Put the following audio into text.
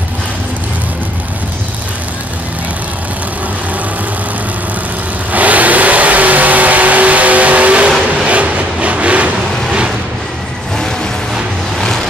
(no speech)